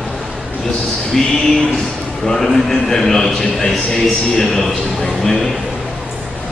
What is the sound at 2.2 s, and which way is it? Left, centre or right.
A man's voice, centre.